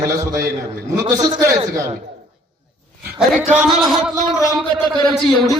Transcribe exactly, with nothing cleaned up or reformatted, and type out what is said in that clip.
सुद्धा येणार नाही. म्हणून तसंच करायचं का आम्ही? अरे, कानाला हात लावून रामकथा करायची एवढी.